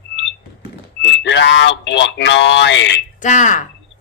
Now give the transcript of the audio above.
ลาวบวกนอย จ้า